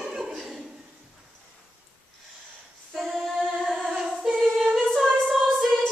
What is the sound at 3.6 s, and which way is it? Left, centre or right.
Singing, centre.